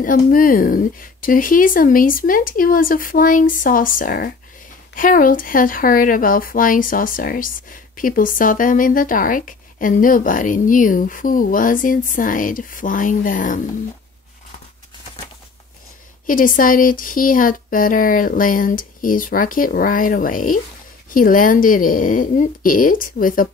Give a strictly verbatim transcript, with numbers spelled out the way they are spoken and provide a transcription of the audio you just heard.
A moon. To his amazement, it was a flying saucer. Harold had heard about flying saucers. People saw them in the dark, and nobody knew who was inside flying them. He decided he had better land his rocket right away. He landed it with a